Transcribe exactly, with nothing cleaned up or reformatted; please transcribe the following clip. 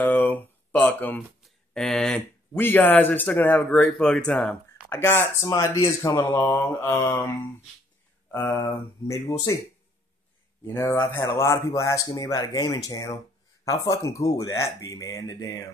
Fuck 'em. And we guys are still gonna have a great fucking time. I got some ideas coming along. Um, uh, maybe we'll see. You know, I've had a lot of people asking me about a gaming channel. How fucking cool would that be, man? The damn.